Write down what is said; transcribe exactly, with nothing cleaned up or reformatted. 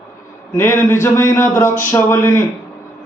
నేను నిజమైన ద్రాక్షవల్లిని.